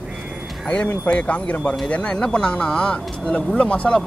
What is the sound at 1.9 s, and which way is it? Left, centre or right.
Speech, left.